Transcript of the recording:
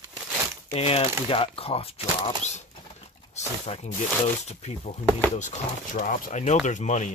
And we got cough drops. Let's see if I can get those to people who need those cough drops. I know there's money